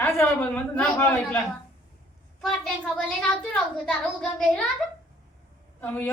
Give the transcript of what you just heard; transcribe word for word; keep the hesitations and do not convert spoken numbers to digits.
ના જવાય, મને તો ના ફાવે એકલા. ફટ લઈને ખબર લઈને આવતું રહું છું. તારે હું ગમ બેહી રહ્યો? અમે.